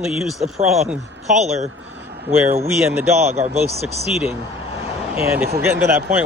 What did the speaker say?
Use the prong collar where we and the dog are both succeeding. And if we're getting to that point